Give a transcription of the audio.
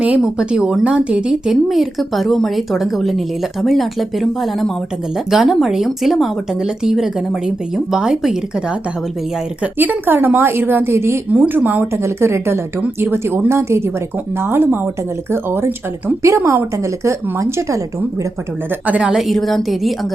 மே 31ஆம் தேதி தென்மேற்கு பருவமழை தொடங்க உள்ள நிலையில தமிழ்நாட்டுல பெரும்பாலான மாவட்டங்கள்ல கனமழையும் சில மாவட்டங்கள்ல தீவிர கனமழையும் பெய்யும் வாய்ப்பு இருக்கதா தகவல் வெளியாயிருக்கு. இதன் காரணமா 20ஆம் தேதி 3 மாவட்டங்களுக்கு ரெட் அலர்ட்டும், 21ஆம் தேதி வரைக்கும் 4 மாவட்டங்களுக்கு ஆரஞ்சு அலர்ட்டும், பிற மாவட்டங்களுக்கு மஞ்சள் அலர்ட்டும் விடப்பட்டுள்ளது. அதனால 20ஆம் தேதி அங்க